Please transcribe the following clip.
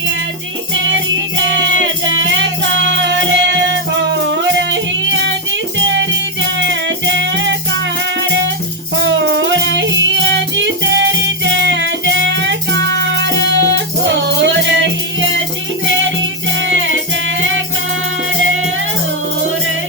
है जी तेरी जय जयकार। हो रही है जी तेरी जय जयकार। हो रही है जी तेरी जय जयकार। हो रही है जी तेरी जय जयकार। हो।